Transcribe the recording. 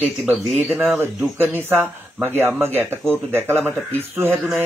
තිබ වේදනාව දුක නිසා මගේ අම්මගේ ඇටකෝටු දැකලා මට පිස්සු හැදුනා.